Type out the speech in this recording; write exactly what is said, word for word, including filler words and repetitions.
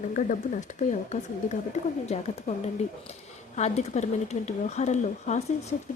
డబ్బు నష్టపోయే అవకాశం ఉంది కాబట్టి కొంచెం జాగ్రత్తగా ఉండండి. ఆర్థికపరమైనటువంటి వ్యవహారాల్లో ఆశించినటువంటి.